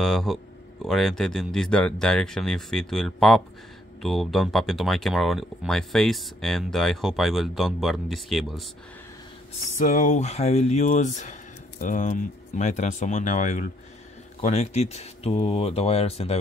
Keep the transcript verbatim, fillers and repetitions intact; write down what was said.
Uh, oriented in this direction if it will pop, to don't pop into my camera or my face, and I hope I will don't burn these cables. So I will use um, my transformer. Now I will connect it to the wires and I